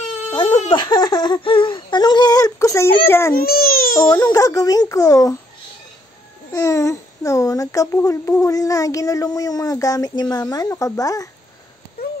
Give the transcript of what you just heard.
Ano ba? Anong help ko sa'yo dyan? Oh, anong gagawin ko? No, nagkabuhol-buhol na. Ginulo mo yung mga gamit ni Mama. Ano ka ba?